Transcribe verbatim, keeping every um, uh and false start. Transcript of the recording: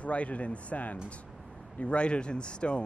Write it in sand. You write it in stone.